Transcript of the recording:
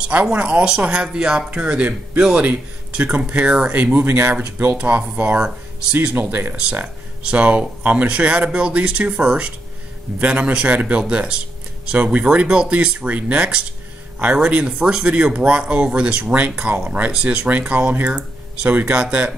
I want to also have the opportunity, the ability to compare a moving average built off of our seasonal data set. So I'm going to show you how to build these two first, then I'm going to show you how to build this. So we've already built these three. Next, I already in the first video brought over this rank column, right? See this rank column here? So we've got that.